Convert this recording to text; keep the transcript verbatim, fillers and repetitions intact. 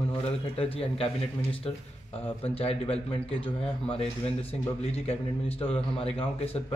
Manohar Lal Khattar ji and cabinet minister panchayat development के जो है हमारे देवेंद्र सिंह बबली जी कैबिनेट मिनिस्टर और हमारे गांव के सरपंच।